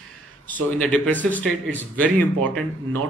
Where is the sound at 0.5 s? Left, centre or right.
Centre.